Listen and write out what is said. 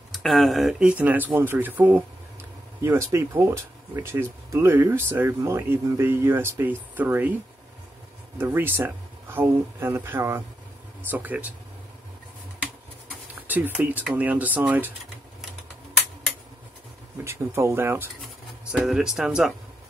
Ethernet's 1 through to 4, USB port, which is blue, so might even be USB 3, the reset hole and the power socket. 2 feet on the underside, which you can fold out so that it stands up.